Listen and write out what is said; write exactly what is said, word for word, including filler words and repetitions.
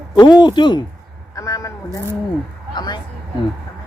โอ้จึง เอามามันหมดแล้ว อืม เอาไหม อืม